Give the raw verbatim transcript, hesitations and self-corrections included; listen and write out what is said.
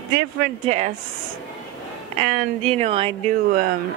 Different tests, and you know, I do um,